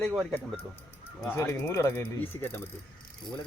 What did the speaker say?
വാരി കയറ്റാൻ പറ്റുമോ? നൂലടക്കല്ലേ? ഈസി കയറ്റാൻ പറ്റുമോ? നൂലൊക്കെ.